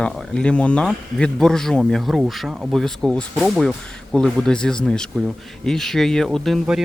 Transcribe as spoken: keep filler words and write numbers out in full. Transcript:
Лімонад від Боржомі груша. Обов'язково спробую, коли буде зі знижкою. І ще є один варіант.